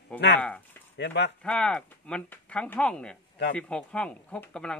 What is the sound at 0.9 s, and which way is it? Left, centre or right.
Speech, left.